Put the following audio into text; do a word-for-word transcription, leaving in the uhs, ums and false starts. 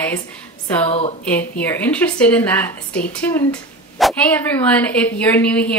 So if you're interested in that, stay tuned. Hey everyone, if you're new here,